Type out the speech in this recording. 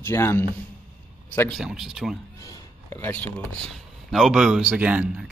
Jam. Second sandwich is tuna. Got vegetables. No booze again.